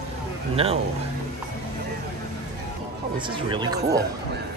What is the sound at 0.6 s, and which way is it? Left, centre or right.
Speech, centre.